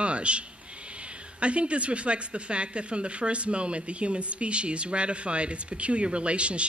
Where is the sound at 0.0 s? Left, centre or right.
Right.